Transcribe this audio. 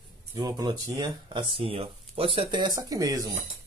De uma plantinha assim, ó. Pode ser até essa aqui mesmo.